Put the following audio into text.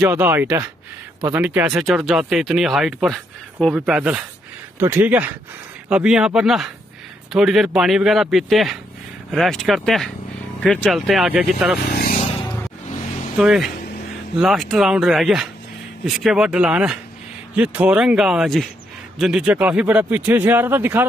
ज़्यादा हाइट है, पता नहीं कैसे चढ़ जाते इतनी हाइट पर, वो भी पैदल। तो ठीक है, अभी यहाँ पर ना थोड़ी देर पानी वगैरह पीते हैं, रेस्ट करते हैं, फिर चलते हैं आगे की तरफ। तो ये लास्ट राउंड रह गया, इसके बाद ढलान है। ये थोरंग गांव है जी, जो नीचे काफ़ी बड़ा पीछे से आ रहा था, दिखा रहा।